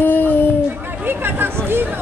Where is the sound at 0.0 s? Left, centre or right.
Left.